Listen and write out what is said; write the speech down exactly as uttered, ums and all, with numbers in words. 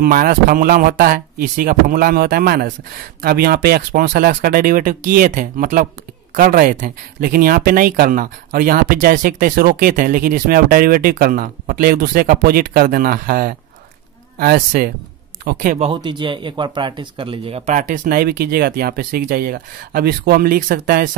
Minus formula में होता है, इसी का फार्मूला में होता है माइनस। अब यहाँ पे एक्सपोनेंशियल एक्स का डेरिवेटिव किए थे, मतलब कर रहे थे, लेकिन यहाँ पे नहीं करना, और यहाँ पे जैसे तैसे रोके थे, लेकिन इसमें अब डेरिवेटिव करना, मतलब एक दूसरे का अपोजिट कर देना है ऐसे। ओके, बहुत ईजी है, एक बार प्रैक्टिस कर लीजिएगा, प्रैक्टिस नहीं भी कीजिएगा तो यहाँ पे सीख जाइएगा। अब इसको हम लिख सकते हैं।